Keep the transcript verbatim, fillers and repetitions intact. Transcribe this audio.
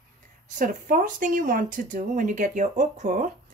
So the first thing you want to do when you get your okra,